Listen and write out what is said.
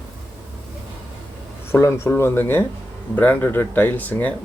Full and full வந்துங்க branded டைல்ஸுங்க.